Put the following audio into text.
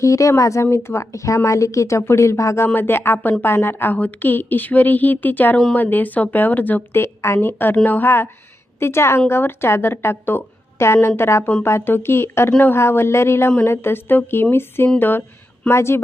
हिरे माझा मितवा ह्या मालिकेच्या पुढील भागामध्ये आपण पाहणार आहोत की ईश्वरी ही तिच्या रूममध्ये सोफ्यावर झोपते आणि अर्णव हा तिच्या अंगावर चादर टाकतो. त्यानंतर आपण पाहतो की अर्णव हा वल्लरीला म्हणत असतो की मिस सिंदोर माझी.